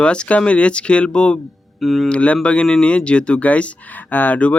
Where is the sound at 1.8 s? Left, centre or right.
Centre.